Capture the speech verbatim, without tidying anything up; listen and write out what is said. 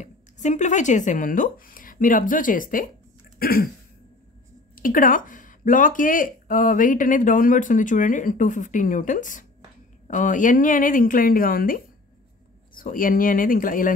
Simplify చేసే ముందు మీరు అబ్జర్వ్ చేస్తే ఇక్కడ బ్లాక్ ఏ వెయిట్ అనేది డౌన్వర్డ్స్ ఉంది చూడండి, two fifty Newtons. ఎన్ఏ అనేది ఇంక్లైన్డ్గా ఉంది. సో ఎన్ఏ అనేది ఇంకా ఇలా.